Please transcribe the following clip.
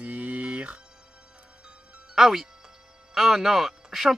Ah oui. Oh non.